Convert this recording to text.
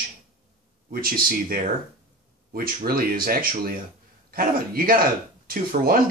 which you see there, which really is actually a kind of a, you got a 2-for-1